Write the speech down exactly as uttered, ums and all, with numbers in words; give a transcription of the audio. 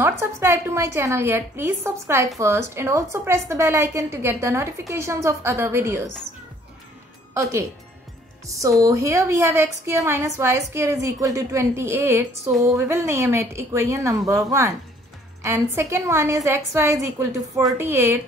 Not subscribed to my channel yet, please subscribe first and also press the bell icon to get the notifications of other videos. Okay, so here we have x square minus y square is equal to twenty-eight, so we will name it equation number one. And second one is xy is equal to forty-eight.